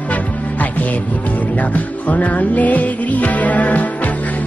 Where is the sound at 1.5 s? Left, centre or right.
Left.